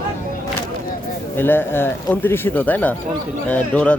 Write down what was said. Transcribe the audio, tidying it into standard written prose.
এলা 29 তো, তাই না? ডোরা।